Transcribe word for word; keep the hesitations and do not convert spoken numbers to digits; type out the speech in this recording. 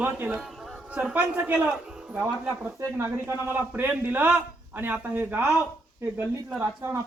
केलं, सरपंच केलं, गावातल्या प्रत्येक नागरिकांना मला प्रेम दिलं आणि आता हे गाव, हे गल्लीतलं राजकारण.